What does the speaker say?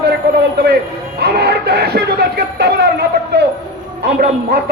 কথা বলতে হবে। আমার দেশে যদি আজকে তাবেদার না থাকতো, আমরা মাথা।